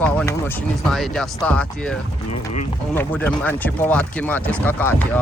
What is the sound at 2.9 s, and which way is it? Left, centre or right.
Speech, centre.